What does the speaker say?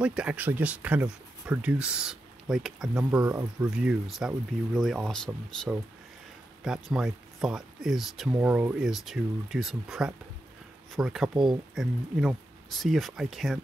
I'd like to actually just kind of produce like a number of reviews. That would be really awesome. So that's my thought, is tomorrow is to do some prep for a couple and, you know, see if I can't.